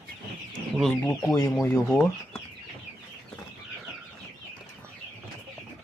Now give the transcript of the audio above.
Розблокуємо його.